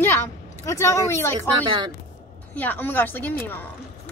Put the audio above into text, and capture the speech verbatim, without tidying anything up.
Yeah, it's not where we like It's not always. Bad. Yeah. Oh my gosh, look at me, Mom.